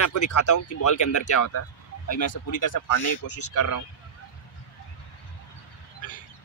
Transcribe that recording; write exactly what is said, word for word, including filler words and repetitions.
आपको दिखाता हूँ कि बॉल के अंदर क्या होता है। अभी मैं इसे पूरी तरह से फाड़ने की कोशिश कर रहा हूँ।